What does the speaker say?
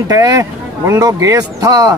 है, गुंडो गैस था।